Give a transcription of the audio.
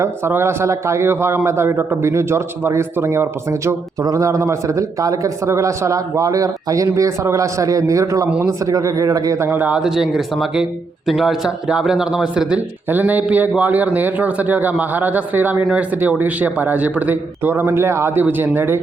സർവകലാശാല കായിക വിഭാഗം മേധാവി ഡോക്ടർ ബിനു ജോർജ് വർഗീസ് തുടങ്ങിയവർ പ്രസംഗിച്ചു. തുടർന്ന് നടന്ന മത്സരത്തിൽ കാലിക്കറ്റ് സർവകലാശാല ഗ്വാളിയർ INBA സർവകലാശാലയെ നേരിട്ടുള്ള 3 സെറ്റുകൾക്ക് കീഴടക്കി തങ്ങളുടെ ആദ്യ ജയം കരസ്ഥമാക്കി. തിങ്കളാഴ്ച രാവിലെ നടന്ന മത്സരത്തിൽ LNIPE Gwalior നേരിട്ടുള്ള സെറ്റുകൾക്ക് മഹാരാജ ശ്രീറാം യൂണിവേഴ്സിറ്റി ഒഡീഷയെ പരാജയപ്പെടുത്തി ടൂർണമെന്റിലെ ആദ്യ വിജയം നേടി.